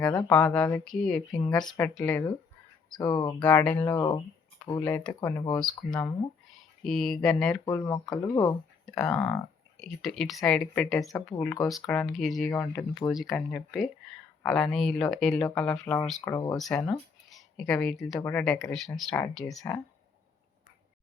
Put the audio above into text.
కదా, పాదాలకి ఫింగర్స్ పెట్టలేదు. సో గార్డెన్లో పూలు అయితే కొన్ని కోసుకుందాము. ఈ గన్నేరు పూల మొక్కలు ఇటు సైడ్కి పెట్టేస్తా, పూలు కోసుకోవడానికి ఈజీగా ఉంటుంది పూజకి అని చెప్పి. అలానే yellow colour flowers కూడా కోసాను. ఇక వీటితో కూడా డెకరేషన్ స్టార్ట్ చేసా.